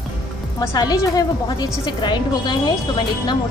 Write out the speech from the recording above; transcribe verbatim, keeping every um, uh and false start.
मसाले जो है वो बहुत ही अच्छे से ग्राइंड हो गए हैं। इसको मैंने इतना मोटा।